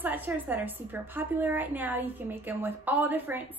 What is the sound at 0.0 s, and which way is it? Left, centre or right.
A woman's voice, centre.